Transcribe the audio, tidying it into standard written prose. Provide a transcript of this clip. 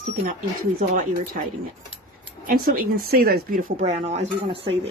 Sticking up into his eye, irritating it. And so you can see those beautiful brown eyes. We want to see them.